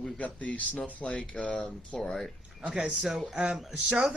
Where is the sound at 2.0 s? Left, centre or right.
Centre.